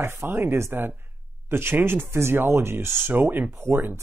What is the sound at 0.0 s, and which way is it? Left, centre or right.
Speech, right.